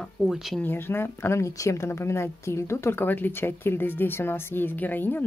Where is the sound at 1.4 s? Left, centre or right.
Left.